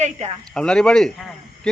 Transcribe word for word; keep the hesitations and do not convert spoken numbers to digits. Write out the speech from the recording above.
আপনারই বাড়ি? হ্যাঁ।